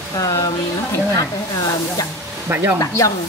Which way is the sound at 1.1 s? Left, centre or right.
Left.